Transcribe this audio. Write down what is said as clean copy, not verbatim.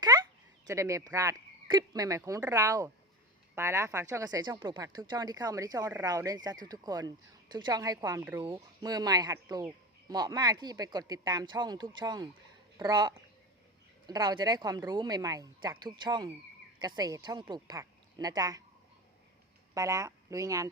คะ จะได้ไม่พลาดคลิปใหม่ ๆ ของเรา ไปแล้วฝากช่องเกษตรช่องปลูกผักทุกช่องที่เข้ามาที่ช่องเราด้วยนะจ๊ะทุกๆคน ทุกช่องให้ความรู้มือใหม่หัดปลูก เหมาะมากที่ไปกดติดตามช่องทุกช่อง เพราะ เราจะได้ความรู้ใหม่ ๆ จากทุกช่องเกษตรช่องปลูกผักนะจ๊ะ ไปแล้วลุยงาน